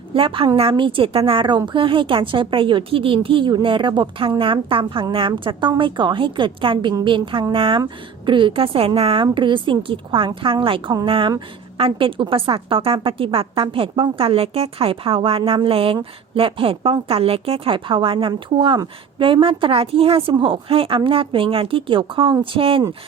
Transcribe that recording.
และผังน้ำมีเจตนารมณ์เพื่อให้การใช้ประโยชน์ที่ดินที่อยู่ในระบบทางน้ำตามผังน้ำจะต้องไม่ก่อให้เกิดการเบี่ยงเบนทางน้ำหรือกระแสน้ำหรือสิ่งกีดขวางทางไหลของน้ำอันเป็นอุปสรรคต่อการปฏิบัติตามแผนป้องกันและแก้ไขภาวะน้ำแล้ง และแผนป้องกันและแก้ไขภาวะน้ำท่วม โดยมาตราที่ 56 ให้อำนาจหน่วยงานที่เกี่ยวข้อง เช่น